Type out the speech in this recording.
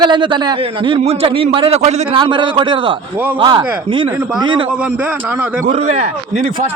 ತಾನೆ ನೀನ್ ಮುಂಚೆ ನೀನ್ ಮರ್ಯಾದೆ ಕೊಟ್ಟಿದ್ದಕ್ಕೆ ನಾನ್ ಮರ್ಯಾದೆ ಕೊಟ್ಟಿರೋದು. ನೀನು ಹೋಗಂದೆ, ನಾನು ಅದೇ. ಗುರುವೇ, ನಿನಗೆ ಫಸ್ಟ್.